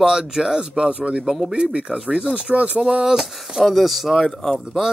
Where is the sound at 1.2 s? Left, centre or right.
Centre.